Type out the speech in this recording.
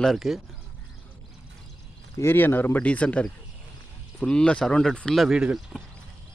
நல்லா இருக்குது. ஏரியா ரொம்ப டீசெண்டாக இருக்குது. ஃபுல்லாக சரௌண்டட், ஃபுல்லாக வீடுகள்.